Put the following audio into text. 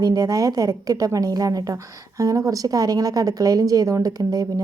അതിന്റേതായ തിരക്കിട്ട പണിയിലാണ് കേട്ടോ. അങ്ങനെ കുറച്ച് കാര്യങ്ങളൊക്കെ അടുക്കളയിലും ചെയ്തുകൊണ്ടിരിക്കുന്നുണ്ട്. പിന്നെ.